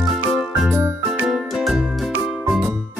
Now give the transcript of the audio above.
(no speech)